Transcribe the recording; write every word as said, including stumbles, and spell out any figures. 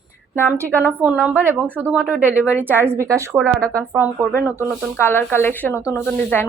নাম, ঠিকানা, phone number এবং শুধুমাত্র ডেলিভারি চার্জ বিকাশ করে অর্ডার কনফার্ম করবে। নতুন নতুন কালার কালেকশন, নতুন নতুন ডিজাইন।